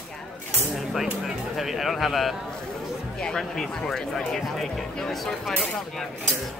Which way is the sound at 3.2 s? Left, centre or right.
Centre.